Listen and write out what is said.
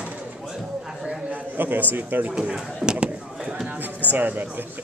Okay, so you're 33. Okay. Sorry about that.